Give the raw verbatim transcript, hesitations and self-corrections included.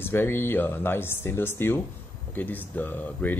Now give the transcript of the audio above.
It's very uh, nice stainless steel. Okay, this is the grading.